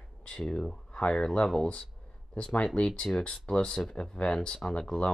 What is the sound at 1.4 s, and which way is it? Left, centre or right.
Speech, centre.